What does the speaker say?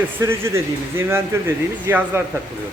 Sürücü dediğimiz, invertör dediğimiz cihazlar takılıyor.